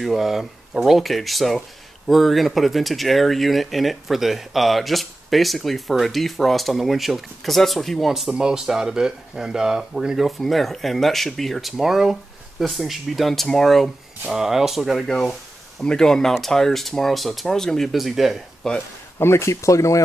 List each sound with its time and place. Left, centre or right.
0.0 s speech: centre
14.2 s speech: centre
15.0 s speech: centre
18.6 s speech: centre
19.1 s speech: left